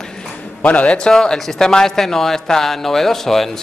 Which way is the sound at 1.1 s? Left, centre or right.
Centre.